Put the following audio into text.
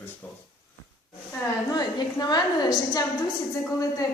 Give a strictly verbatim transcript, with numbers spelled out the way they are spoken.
Христос. Е, ну, як на мене, життя в дусі — це коли ти.